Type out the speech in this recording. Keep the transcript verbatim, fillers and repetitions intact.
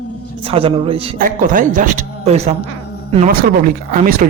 সাজানো রয়েছে। এক কথায় জাস্ট অসাম। নমস্কার পাবলিক, আমি।